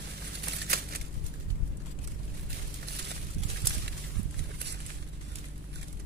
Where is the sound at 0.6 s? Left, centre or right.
Right.